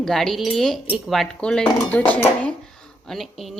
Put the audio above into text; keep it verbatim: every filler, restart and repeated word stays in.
ગાળી લઈએ. એક વાટકો લઈ લીધો છે મેં અને એની.